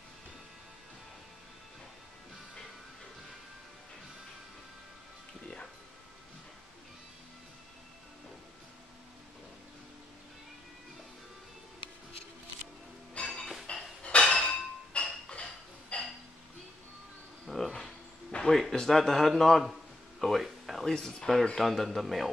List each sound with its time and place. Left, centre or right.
13.3 s music: centre
13.7 s a sound: left
17.5 s insect: centre
18.4 s a man's voice: centre
20.2 s a sound: centre
20.9 s speech: centre
21.5 s a man's voice: centre